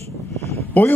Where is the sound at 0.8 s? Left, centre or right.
Left.